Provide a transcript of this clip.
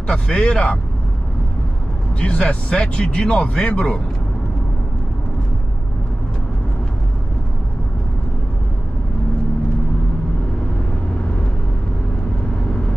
Quarta-feira, 17 de novembro.